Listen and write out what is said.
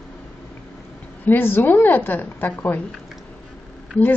Лизун это такой?